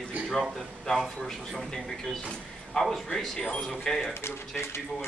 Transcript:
They drop the downforce or something, because I was racy, I was okay. I could overtake people.